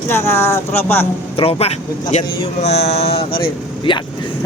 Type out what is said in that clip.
Lang, tropa. Tropa. Yan. Good luck sa iyo mga Karylle. Yan.